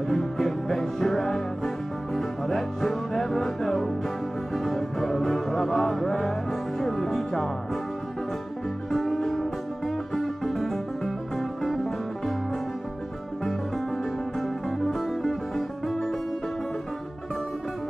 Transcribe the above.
You can bet your ass that you'll never know the color of our grass. Here's the guitar.